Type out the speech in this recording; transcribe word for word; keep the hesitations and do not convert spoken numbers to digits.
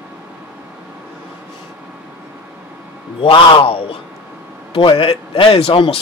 Wow. Boy, that, that is almost